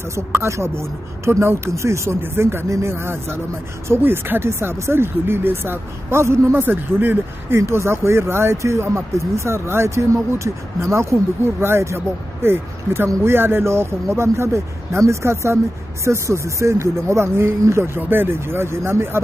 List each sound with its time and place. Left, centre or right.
0.1 s speech: right